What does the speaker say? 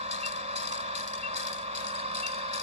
(no speech)